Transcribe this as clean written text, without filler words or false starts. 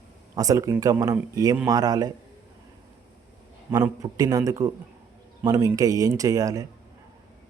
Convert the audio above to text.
అసలు ఇంకా మనం ఏం మారాలి, మనం పుట్టినందుకు మనం ఇంకా ఏం చేయాలి?